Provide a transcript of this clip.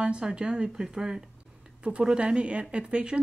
Ones are generally preferred. For photodynamic advection,